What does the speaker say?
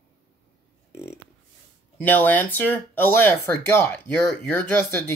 No answer? Oh wait, I forgot. You're just a